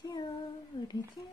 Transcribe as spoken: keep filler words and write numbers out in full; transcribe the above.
지우, 우리 지우.